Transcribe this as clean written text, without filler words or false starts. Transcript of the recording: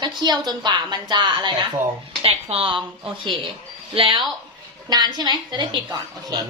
ก็เคี่ยวจนกว่ามันจะอะไรนะ แตกฟอง แตกฟอง โอเค แล้วนานใช่ไหม จะได้ปิดก่อน โอเค นาน